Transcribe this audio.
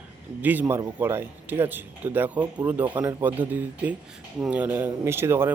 Bridge মারবো কড়াই, ঠিক আছে। তো দেখো পুরো দোকানের পদ্ধতিতে, মানে মিষ্টি দোকানের।